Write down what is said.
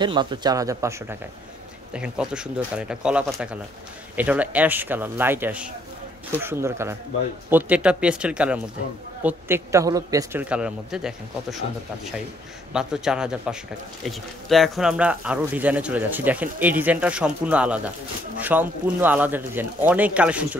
মাত্র 4500 টাকায়। দেখেন কত সুন্দর কালার, এটা কলা পাতা কালার, এটা হলো ash colour, light ash, খুব সুন্দর কালার। প্রত্যেকটা পেস্টেল কালারের মধ্যে, প্রত্যেকটা হলো পেস্টেল কালারের মধ্যে। দেখেন কত সুন্দর কাজ শাড়ি, মাত্র 4500 টাকা। এই যে, তো এখন আমরা আরও ডিজাইনে চলে যাচ্ছি। দেখেন এই ডিজাইনটা সম্পূর্ণ আলাদা, সম্পূর্ণ আলাদা ডিজাইন, অনেক কালেকশন।